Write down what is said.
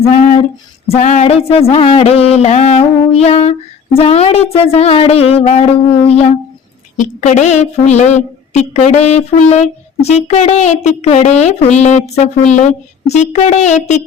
झाडे, झाडेच झाडे लावूया, झाडेच झाडे वाढवूया. इकडे फुले तिकडे फुले, जिकडे तिकडे फुलेच फुले, जिकडे.